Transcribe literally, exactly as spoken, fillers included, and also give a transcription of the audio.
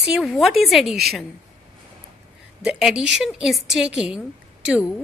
See, what is addition? The addition is taking two.